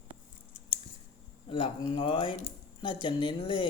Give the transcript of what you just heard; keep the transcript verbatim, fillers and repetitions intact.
หลักร้อยน่าจะเน้นเล